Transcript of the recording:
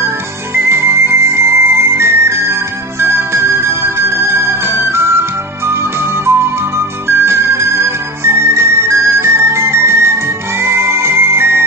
(no speech)